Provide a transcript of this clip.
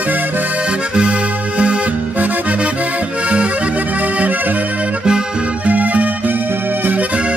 (no speech)